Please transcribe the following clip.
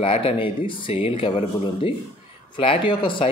Flat అనేది సేల్కి available ఉంది. ఫ్లాట్ యొక్క సైజ్.